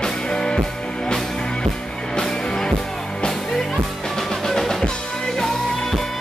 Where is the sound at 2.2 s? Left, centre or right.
Centre.